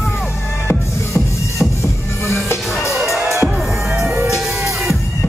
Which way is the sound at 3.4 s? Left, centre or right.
Centre.